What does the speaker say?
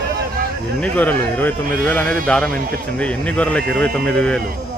ఎన్ని గొర్రెలు? 29,000 అనేది బేరం వినిపించింది. ఎన్ని గొర్రెలకి 29,000?